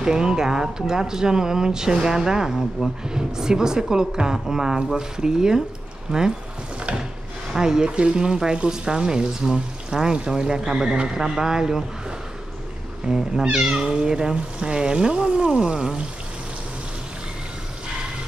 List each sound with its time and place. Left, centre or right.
0.0 s speech: centre
6.9 s wood: right
7.5 s speech: centre
7.9 s speech: right
13.1 s speech: centre